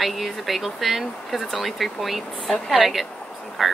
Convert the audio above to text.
I use a bagel thin because it's only 3 points. Okay. And I get some carbs.